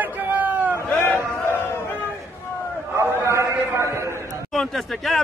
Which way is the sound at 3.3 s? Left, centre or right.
Right.